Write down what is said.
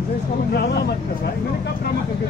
Drama मत कर भाई। मैंने कब ड्रामा कर?